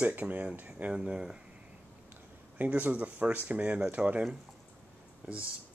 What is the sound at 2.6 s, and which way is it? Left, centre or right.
Speech, right.